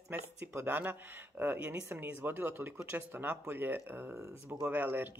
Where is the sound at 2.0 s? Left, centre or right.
Right.